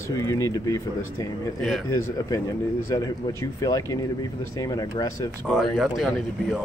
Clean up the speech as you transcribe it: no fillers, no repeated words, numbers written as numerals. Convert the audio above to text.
Who you need to be for this team, his opinion. Is that what you feel like you need to be for this team, an aggressive scoring? Yeah, I think I need to be.